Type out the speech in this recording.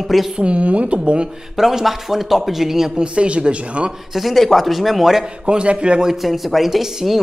Um preço muito bom para um smartphone top de linha com 6 GB de RAM, 64 de memória, com o Snapdragon 845,